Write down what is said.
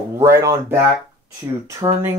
Right on back to turning.